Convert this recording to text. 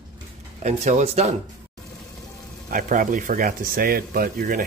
until it's done. I probably forgot to say it, but you're gonna